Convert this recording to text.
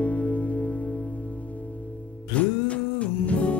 Blue.